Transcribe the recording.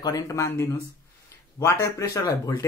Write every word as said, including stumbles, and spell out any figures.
Current मानिदिनुहोस्, water प्रेसरलाई voltage.